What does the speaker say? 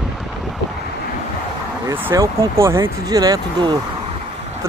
Esse é o concorrente direto do